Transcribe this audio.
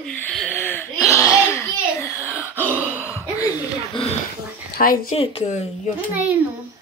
Hai, zic că eu. Nu, nu.